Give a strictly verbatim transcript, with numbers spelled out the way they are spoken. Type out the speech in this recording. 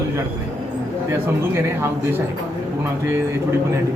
अडचणी त्या समजून घेणे हा उद्देश आहे. पूर्ण आमचे H O D पण या ठिकाणी.